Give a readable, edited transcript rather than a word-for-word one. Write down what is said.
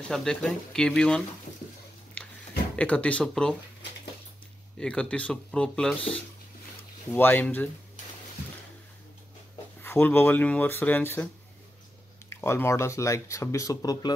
जैसे आप देख रहे हैं KB1 3100 Pro, 3100 Pro Plus, YMJ, full bubble removers range से। All models like 2600 Pro Plus।